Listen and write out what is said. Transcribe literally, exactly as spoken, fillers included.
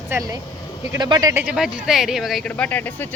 चाललंय. इकडं बटाट्याची भाजी तयारी आहे. बघा, इकडं बटाटे स्वच्छ.